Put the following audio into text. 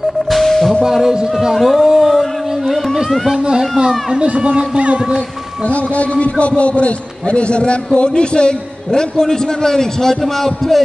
Nog een paar races te gaan. Oh, een hele misser van Hekman. Een misser van Hekman op het hek. Dan gaan we kijken wie de koploper is. Het is Remco Nusing. Remco Nusing aan de leiding. Schuit hem maar op 2.